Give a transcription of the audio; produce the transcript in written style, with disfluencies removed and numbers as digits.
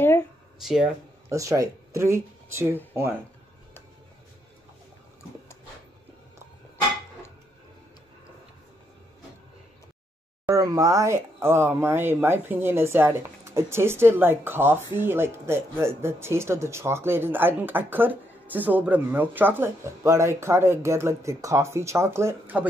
Sierra. Let's try it. 3, 2, 1. For my opinion is that it tasted like coffee, like the taste of the chocolate, and I could just a little bit of milk chocolate, but I kind of get like the coffee chocolate. How about